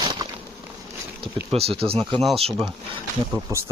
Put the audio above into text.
То підписуйтесь на канал, щоб не пропустити.